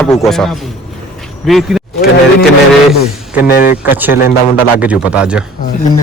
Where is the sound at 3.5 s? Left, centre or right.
Left.